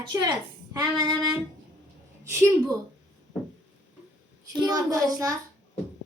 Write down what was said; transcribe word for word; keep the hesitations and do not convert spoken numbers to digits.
Açıyoruz. Hemen hemen. Kim bu? Kim Kim bu? arkadaşlar?